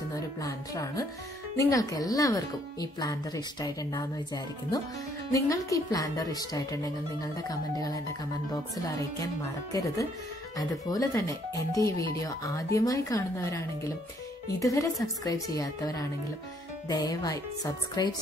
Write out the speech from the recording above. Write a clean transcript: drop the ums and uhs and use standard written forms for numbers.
ഒരു പ്ലാന്ററാണ്. നിങ്ങൾക്ക് എല്ലാവർക്കും ഈ പ്ലാന്റർ ഇഷ്ടമായിട്ടുണ്ടാവുമെന്ന് വിചാരിക്കുന്നു. നിങ്ങൾക്ക് ഈ പ്ലാന്റർ ഇഷ്ടമായിട്ടുണ്ടെങ്കിൽ നിങ്ങളുടെ കമന്റുകൾ എന്റെ കമന്റ് ബോക്സിൽ അറിയിക്കാൻ മറക്കരുത്. അതുപോലെ തന്നെ എന്റെ ഈ വീഡിയോ ആദ്യമായി കാണുന്നവരാണെങ്കിലും ഇതുവരെ സബ്സ്ക്രൈബ് ചെയ്യാത്തവരാണെങ്കിലും ദയവായി സബ്സ്ക്രൈബ്.